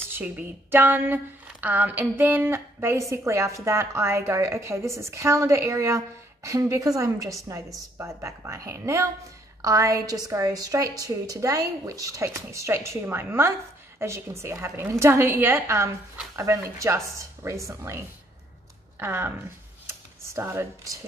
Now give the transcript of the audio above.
To be done. And then basically after that, I go, okay, this is calendar area. And because I just know this by the back of my hand now, I just go straight to today, which takes me straight to my month. As you can see, I haven't even done it yet. I've only just recently started to